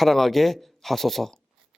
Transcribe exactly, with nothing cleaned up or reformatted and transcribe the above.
사랑하게 하소서.